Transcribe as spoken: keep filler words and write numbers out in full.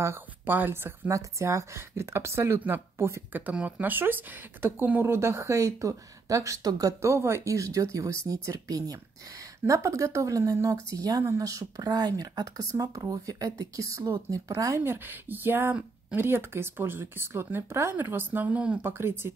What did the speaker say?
В пальцах, в ногтях. Говорит, абсолютно пофиг к этому отношусь, к такому рода хейту. Так что готова и ждет его с нетерпением. На подготовленные ногти я наношу праймер от Космопрофи. Это кислотный праймер. Я редко использую кислотный праймер, в основном покрытие.